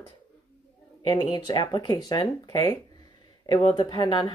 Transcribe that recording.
In each application, okay? It will depend on